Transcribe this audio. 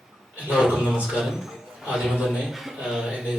എല്ലാവർക്കും നമസ്കാരം. ആദ്യമേ തന്നെ എന്റെ